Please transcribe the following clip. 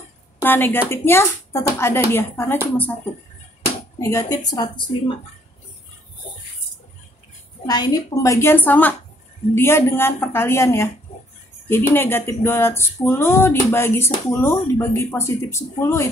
Nah, negatifnya tetap ada dia karena cuma satu. Negatif 105. Nah, ini pembagian sama dia dengan perkalian ya. Jadi negatif 210 dibagi 10 dibagi positif 10.